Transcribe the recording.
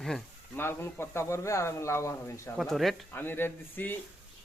মাল কোনো পত্তা পড়বে আর লাভবান হবে ইনশাআল্লাহ। কত রেট? আমি রেট দিচ্ছি।